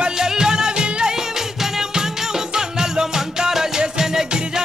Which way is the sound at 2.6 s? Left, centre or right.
Centre.